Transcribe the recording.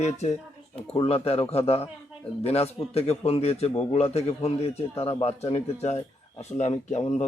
দিয়েছে খুলনা তেরোখাদা, দিনাজপুর থেকে ফোন দিয়েছে, বগুড়া থেকে ফোন দিয়েছে, তারা বাচ্চা নিতে চায়। আসলে আমি কেমনভাবে